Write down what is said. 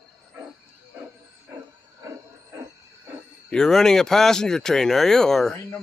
You're running a passenger train, are you? Or?